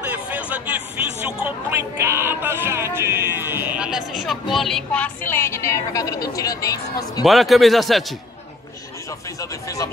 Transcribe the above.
Defesa difícil, complicada, Jade. Até se chocou ali com a Silene, né? A jogadora do Tiradentes. Bora, camisa 7. Já fez a defesa.